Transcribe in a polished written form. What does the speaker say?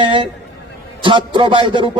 ছাত্র ভাইদের উপর।